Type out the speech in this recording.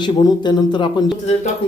बनवू. त्यानंतर आपण ते टाकून.